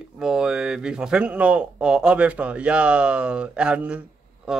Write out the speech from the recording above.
Hvor vi er fra 15 år og op efter. Jeg er den. Og